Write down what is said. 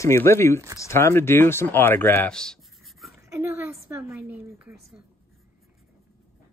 To me, Livy, it's time to do some autographs. I know how to spell my name in cursive.